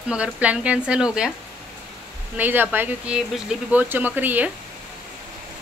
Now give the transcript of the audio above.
मगर plan cancel हो गया, नहीं जा पाए क्योंकि बिजली भी बहुत चमक रही है।